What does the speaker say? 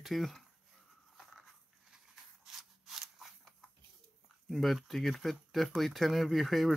But you could fit definitely 10 of your favorite.